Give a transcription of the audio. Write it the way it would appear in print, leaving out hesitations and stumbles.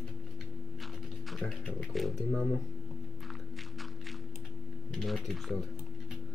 Evo ga ovdje imamo. Otići dole.